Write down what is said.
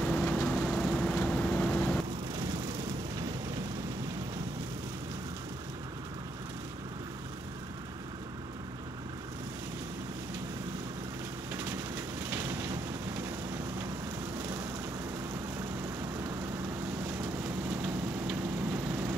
(no speech)